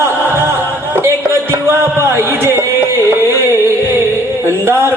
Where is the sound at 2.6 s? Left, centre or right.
Left.